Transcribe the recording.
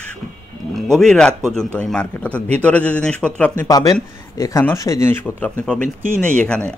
গভীর রাত পর্যন্ত এই মার্কেট, অর্থাৎ ভিতরে যে জিনিসপত্র আপনি পাবেন এখানেও সেই জিনিসপত্র আপনি পাবেন। কি নেই এখানে?